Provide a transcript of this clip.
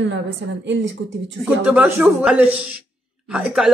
مثلا إيه اللي كنت بتشوفيه؟ كنت بشوف، معلش حقك على.